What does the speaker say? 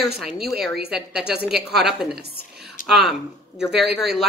Sign, you Aries, that doesn't get caught up in this. You're very, very lucky.